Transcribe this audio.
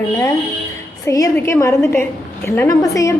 செய்யறதுக்கே மறந்துட்டேன். எல்லாம் நம்ம செய்யறது.